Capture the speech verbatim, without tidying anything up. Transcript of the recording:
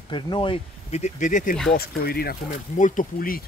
Per noi, vedete il bosco, Irina, come molto pulito.